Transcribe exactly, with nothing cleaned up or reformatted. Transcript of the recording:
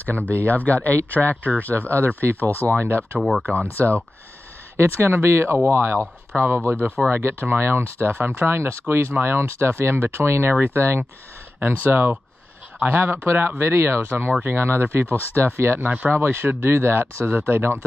Gonna be. I've got eight tractors of other people's lined up to work on, so it's gonna be a while probably before I get to my own stuff. I'm trying to squeeze my own stuff in between everything, and so I haven't put out videos on working on other people's stuff yet, and I probably should do that so that they don't